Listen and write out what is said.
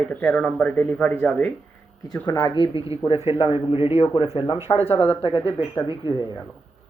এটা 13 নম্বরে ডেলিভারি যাবে। কিছুক্ষণ আগেই বিক্রি করে ফেললাম এবং রেডিও করে ফেললাম। 4,500 টাকা দিয়ে বেডটা বিক্রি হয়ে গেল।